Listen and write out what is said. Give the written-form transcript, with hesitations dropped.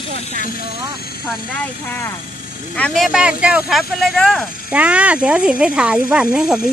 ผ่อนสามล้อ ผ่อนได้ค่ะ แม่บ้านเจ้าขับไปเลยเด้อ จ้า เดี๋ยวสิไปถ่ายอยู่บ้านแม่กับ